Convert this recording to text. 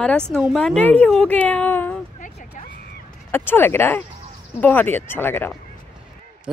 हमारा snowman ready हो गया। अच्छा लग रहा है, बहुत ही अच्छा लग रहा।